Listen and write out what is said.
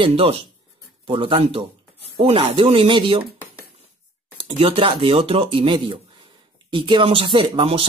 En dos. Por lo tanto, una de 1,5 y otra de otro y medio. ¿Y qué vamos a hacer? Vamos